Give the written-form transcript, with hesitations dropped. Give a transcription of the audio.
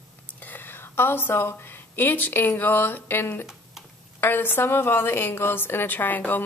Also, each angle the sum of all the angles in a triangle.